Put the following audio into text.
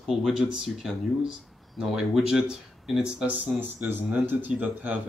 Widgets you can use. Now a widget in its essence is an entity that have